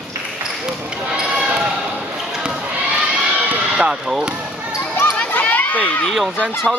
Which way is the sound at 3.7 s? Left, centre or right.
Right.